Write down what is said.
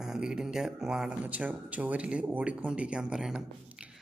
വീടിന്റെ വാളെന്ന് വെച്ചാൽ ചുവരിൽ ഓടിക്കൊണ്ടിരിക്കാൻ പറയണം.